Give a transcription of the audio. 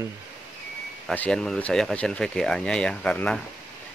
Kasihan menurut saya, kasihan VGA nya ya, karena